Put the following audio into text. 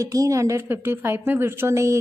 1855 में विर्चो ने ये।